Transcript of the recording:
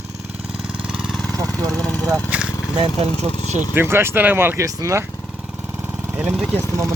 Çok yorgunum biraz. Mentalim çok şey. Dün kaç tane mal kestin lan? Elimde kestim ama.